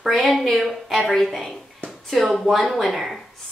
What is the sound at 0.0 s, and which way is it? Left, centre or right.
A woman's voice, centre.